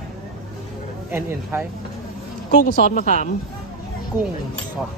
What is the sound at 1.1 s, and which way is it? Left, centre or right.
Speech, centre.